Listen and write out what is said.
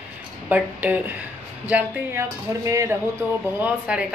But जानते हैं आप, घर में रहो तो बहुत सारे।